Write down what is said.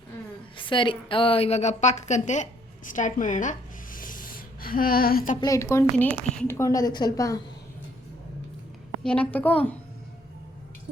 ಸರಿ, ಇವಾಗ ಪಾಕಕ್ಕಂತೆ ಸ್ಟಾರ್ಟ್ ಮಾಡೋಣ. ತಪ್ಪಲೆ ಇಟ್ಕೊತೀನಿ. ಇಟ್ಕೊಂಡು ಅದಕ್ಕೆ ಸ್ವಲ್ಪ ಏನಾಕಬೇಕು?